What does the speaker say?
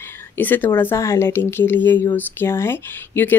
इसे थोड़ा सा हाईलाइटिंग के लिए यूज़ किया है। You can.